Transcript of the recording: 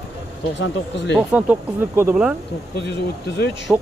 99lik. 99lik kodi bilan. 933.